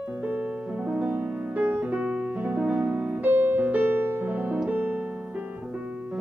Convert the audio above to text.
(no speech)